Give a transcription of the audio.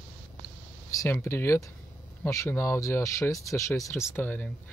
Всем привет! Машина Audi A6 C6 Restyling.